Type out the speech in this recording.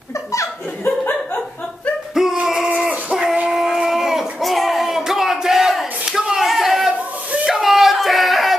Come on, Ted! Come on, Ted! Come on, Ted!